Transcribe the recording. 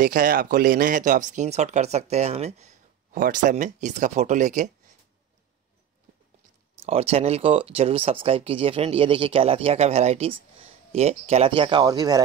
देखा है, आपको लेना है तो आप स्क्रीनशॉट कर सकते हैं हमें व्हाट्सएप में इसका फ़ोटो लेके, और चैनल को ज़रूर सब्सक्राइब कीजिए फ्रेंड। ये देखिए कैलाथिया का वैरायटीज़, ये कैलाथिया का और भी